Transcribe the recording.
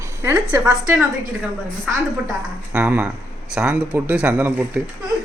நினைச்சேன் ஃபர்ஸ்டே நான் தூக்கி இருக்கேன் பாருங்க. சாந்து போட்டா? ஆமாம், சாந்து போட்டு சந்தனம் போட்டு.